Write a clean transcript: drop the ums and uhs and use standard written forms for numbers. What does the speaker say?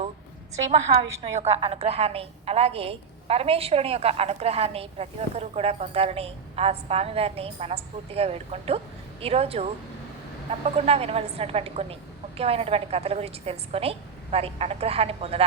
శ్రీ మహావిష్ణువు యొక్క అనుగ్రహాన్ని అలాగే పరమేశ్వరుని యొక్క అనుగ్రహాన్ని ప్రతి ఒక్కరూ కూడా పొందాలని ఆ స్వామివారిని మనస్ఫూర్తిగా వేడుకుంటూ ఈరోజు తప్పకుండా వినవలసినటువంటి కొన్ని ముఖ్యమైనటువంటి కథల గురించి తెలుసుకొని వారి అనుగ్రహాన్ని పొందుదాం.